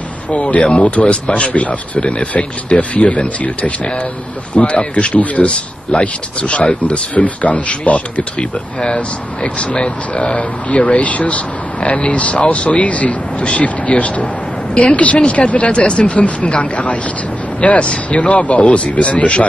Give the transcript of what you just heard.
Der Motor ist beispielhaft für den Effekt der Vierventiltechnik. Gut abgestuftes, leicht zu schaltendes Fünfgang-Sportgetriebe. Die Endgeschwindigkeit wird also erst im fünften Gang erreicht. Oh, Sie wissen Bescheid.